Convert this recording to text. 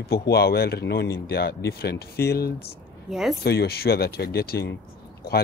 People who are well renowned in their different fields. Yes. So you're sure that you're getting quality.